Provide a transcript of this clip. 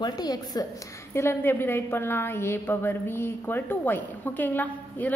To X. இதுலேருந்து எப்படி right பண்ணலாம்? A power v equal to y. ஓகேங்களா? இதில்.